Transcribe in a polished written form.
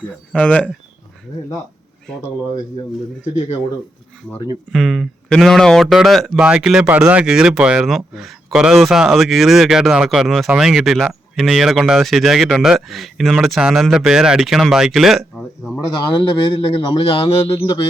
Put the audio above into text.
അതെ. എല്ലാ തോട്ടങ്ങളും ചെടിയൊക്കെ അങ്ങോട്ട് മറിഞ്ഞു. പിന്നെ നമ്മുടെ ഓട്ടോയുടെ ബാക്കിലെ പടുത കീറിപ്പോയായിരുന്നു. കുറെ ദിവസം അത് കീറിയതൊക്കെ ആയിട്ട് നടക്കുമായിരുന്നു, സമയം കിട്ടിയില്ല. പിന്നെ ഈയിടെ കൊണ്ട് അത് ശരിയാക്കിയിട്ടുണ്ട്. ഇനി നമ്മുടെ ചാനലിന്റെ പേര് അടിക്കണം ബാക്കില്. അതെ, നമ്മുടെ ചാനലിന്റെ പേരില്ലെങ്കിൽ നമ്മൾ ചാനലിന്റെ പേര്.